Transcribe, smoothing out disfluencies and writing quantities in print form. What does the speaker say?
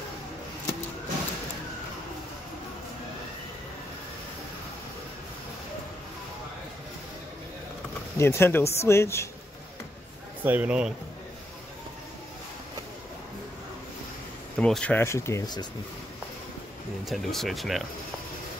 Nintendo Switch. It's not even on. The most trashiest game system. The Nintendo Switch now.